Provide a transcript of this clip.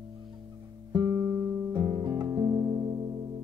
(no speech)